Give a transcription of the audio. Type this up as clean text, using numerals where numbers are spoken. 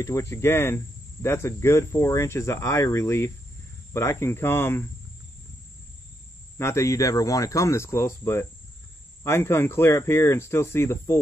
Which again, that's a good 4 inches of eye relief, but I can come, not that you'd ever want to come this close, but I can come clear up here and still see the full